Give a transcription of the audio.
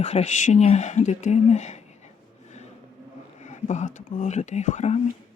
Хрещення дитини. Багато було людей в храмі.